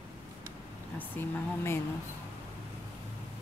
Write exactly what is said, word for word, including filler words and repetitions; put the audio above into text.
Así más o menos.